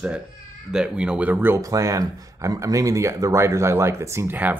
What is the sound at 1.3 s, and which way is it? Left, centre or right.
Speech, right.